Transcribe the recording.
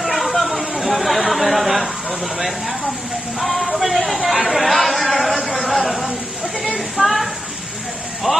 O, sige pa.